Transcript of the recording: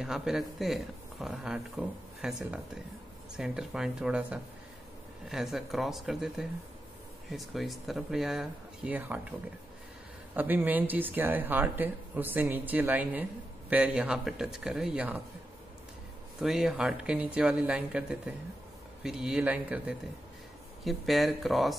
यहाँ पे रखते हैं और हार्ट को ऐसे लाते हैं, सेंटर पॉइंट थोड़ा सा ऐसा क्रॉस कर देते हैं, इसको इस तरफ ले आया, ये हार्ट हो गया। अभी मेन चीज़ क्या है, हार्ट है, उससे नीचे लाइन है, पैर यहाँ पे टच कर रहे हैं यहाँ पे, तो ये हार्ट के नीचे वाली लाइन कर देते हैं, फिर ये लाइन कर देते हैं, ये पैर क्रॉस।